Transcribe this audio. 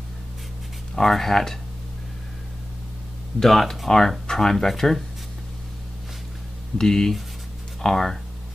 R hat dot R prime vector d r.